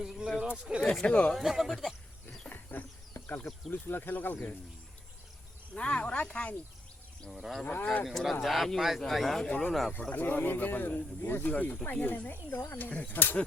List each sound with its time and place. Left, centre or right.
0.0 s speech: centre
0.4 s speech: centre
1.0 s speech: left
1.3 s speech: centre
2.5 s a sound: left
3.7 s speech: left
5.7 s speech: left
7.3 s speech: centre
7.6 s speech: left
8.0 s speech: centre
10.2 s speech: left